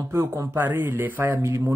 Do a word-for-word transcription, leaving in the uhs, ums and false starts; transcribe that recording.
On peut comparer les Faya Milimono.